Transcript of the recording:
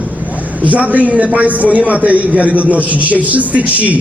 Żadne inne państwo nie ma tej wiarygodności. Dzisiaj wszyscy ci,